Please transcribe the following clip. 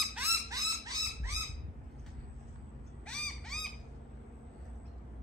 (no speech)